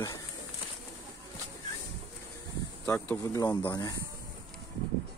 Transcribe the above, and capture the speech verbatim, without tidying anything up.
Tak to wygląda, nie?